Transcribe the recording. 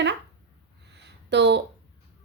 না? তো।